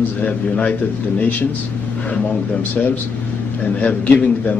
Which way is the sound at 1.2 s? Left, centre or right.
Left.